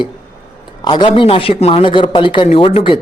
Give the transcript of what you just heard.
आगामी नाशिक महानगरपालिका निवडणुकीत.